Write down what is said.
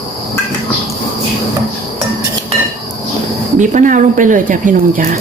บีบมะนาวลงไปเลยจ้ะพี่น้องจ้า